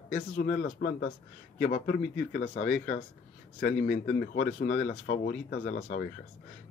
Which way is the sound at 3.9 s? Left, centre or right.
Left.